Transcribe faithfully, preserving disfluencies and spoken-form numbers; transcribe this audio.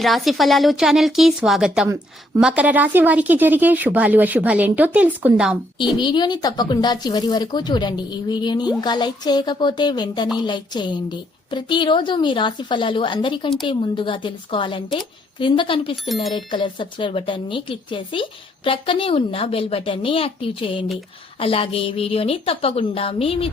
రాశి ఫలాలు ఛానల్ కి స్వాగతం. మకర రాశి వారికి జరిగే శుభాలు అశుభాలేంటో తెలుసుకుందాం. ఈ వీడియోని తప్పకుండా చివరి వరకు చూడండి. ఈ వీడియోని ఇంకా లైక్ చేయకపోతే వెంటనే లైక్ చేయండి. ప్రతిరోజు మీ రాశి ఫలాలు అందరికంటే ముందుగా తెలుసుకోవాలంటే క్రింద కనిపిస్తున్న red colour subscribe button ని క్లిక్ చేసి ప్రక్కనే ఉన్న బెల్ బటన్ ని యాక్టివ్ చేయండి. అలాగే ఈ వీడియోని తప్పకుండా మీ.